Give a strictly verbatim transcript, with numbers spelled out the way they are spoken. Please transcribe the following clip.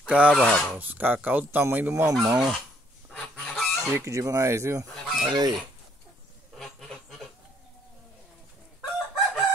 Rapaz, os cacau do tamanho do mamão. Chique demais, viu? Olha aí.